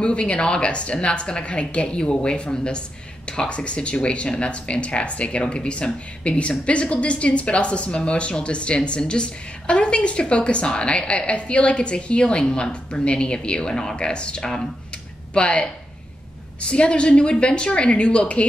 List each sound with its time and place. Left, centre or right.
0.0 s speech: left